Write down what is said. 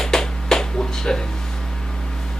5t가 되는 거야.